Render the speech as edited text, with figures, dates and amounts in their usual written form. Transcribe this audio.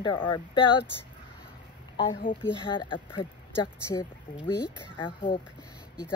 Our belt. I hope you had a productive week. I hope you